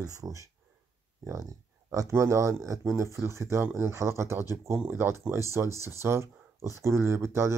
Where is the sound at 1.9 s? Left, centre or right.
Right.